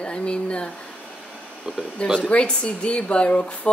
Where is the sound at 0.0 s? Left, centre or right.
Left.